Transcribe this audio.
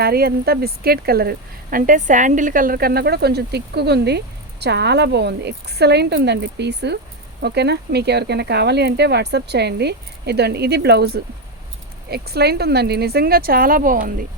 శారీ అంతా biscuit colour, అంటే sandal colour కన్నా కూడా కొంచెం తిక్కుగా ఉంది. చాలా బాగుంది, ఎక్సలెంట్ ఉందండి పీసు. ఓకేనా? మీకు ఎవరికైనా కావాలి అంటే వాట్సాప్ చేయండి. ఇదండి, ఇది బ్లౌజ్. ఎక్సలెంట్ ఉందండి, నిజంగా చాలా బాగుంది.